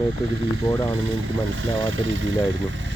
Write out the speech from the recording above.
ഇത് വി ബോർഡാണെന്ന് എനിക്ക് മനസ്സിലാവാത്ത രീതിയിലായിരുന്നു.